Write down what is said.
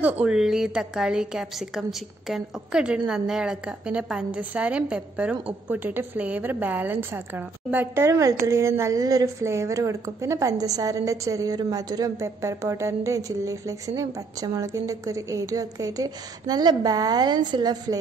ഉള്ളി, തക്കാളി, capsicum, chicken ഒക്കെ ഇട്ടിട്ട് നന്നായി ഇളക്കുക. പിന്നെ പഞ്ചസാരയും പെപ്പറും ഉപ്പിട്ടിട്ട് ഫ്ലേവർ ബാലൻസ് ആക്കണം. ബട്ടറും വെളുത്തുള്ളിയും നല്ലൊരു ഫ്ലേവർ കൊടുക്കും. പിന്നെ പഞ്ചസാരന്റെ ചെറിയൊരു മധുരവും പെപ്പർ പൗഡറിന്റെയും ചില്ലി ഫ്ലേക്സിന്റെയും പച്ചമുളകിന്റെ ഒക്കെ ഒരു എരിവൊക്കെ ആയിട്ട് നല്ല ബാലൻസ് ഉള്ള.